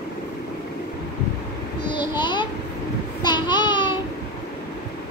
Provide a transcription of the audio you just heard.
ये है पहर।